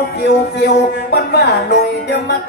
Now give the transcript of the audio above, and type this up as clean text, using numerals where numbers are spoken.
เขียวเขียว เปิ้นว่าหน่วยเดียวมา